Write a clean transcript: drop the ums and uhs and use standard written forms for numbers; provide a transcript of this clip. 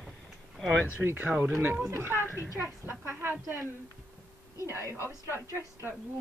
Oh, it's really cold, isn't it? I wasn't badly dressed. Like I had, you know, I was like dressed like warm.